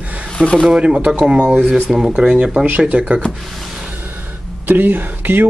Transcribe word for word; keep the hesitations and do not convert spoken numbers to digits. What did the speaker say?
Мы поговорим о таком малоизвестном в Украине планшете, как три Q.